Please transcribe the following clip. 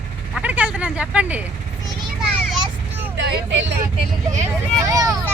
ఎక్కడికి వెళ్తున్నాను చెప్పండి.